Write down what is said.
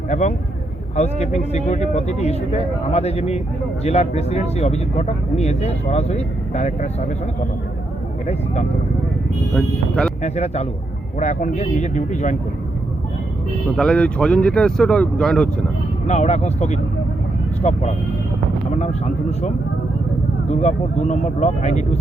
এবং housekeeping, security প্রতিটি ইস্যুতে আমাদের যিনি জেলার প্রেসিডেন্ট শ্রী অভিজিৎ ঘটক, উনি এসে সরাসরি ডাইরেক্টর সাহেবের সঙ্গে কথা বলবেন। এটাই সিদ্ধান্ত। হ্যাঁ, সেটা চালু হবে। ওরা এখন গিয়ে নিজের ডিউটি জয়েন করবে। তো তাহলে ওই ছজন যেটা এসছে ওটা জয়েন্ট হচ্ছে না? না, ওরা এখন স্থগিত, স্টপ করা হয়েছে। আমার নাম শান্তনু সোম, দুর্গাপুর 2 নম্বর ব্লক IT2।